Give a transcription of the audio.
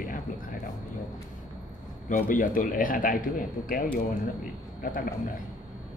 Áp lực hai đầu vô. Rồi bây giờ tôi để hai tay trước này, tôi kéo vô nó bị nó tác động đây.